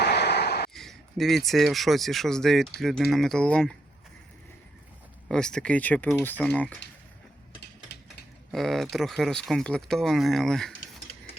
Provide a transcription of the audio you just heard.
Дивіться, я в шоці, що здають люди на металолом. Ось такий ЧПУ станок. Трохи розкомплектований, але.